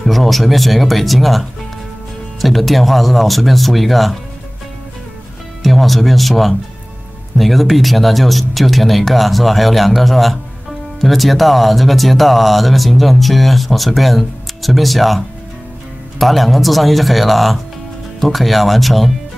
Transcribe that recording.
比如说我随便选一个北京啊，这里的电话是吧？我随便输一个，电话随便输啊，哪个是必填的就填哪个啊，是吧？还有两个是吧？这个街道啊，这个街道啊，这个行政区我随便写啊，打两个字上去就可以了啊，都可以啊，完成。